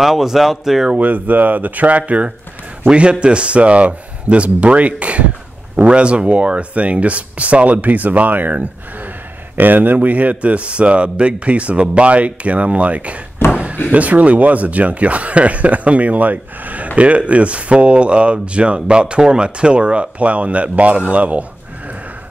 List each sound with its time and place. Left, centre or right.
0.0 s speech: centre
0.9 s speech: right
13.4 s a sound: left
13.9 s speech: right